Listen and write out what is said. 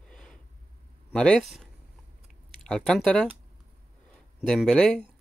Mahrez, Alcántara, Dembélé.